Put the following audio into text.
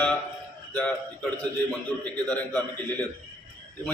ज्या इकडचं जे मंजूर ठेकेदारांका आम्ही केलेले आहेत ते.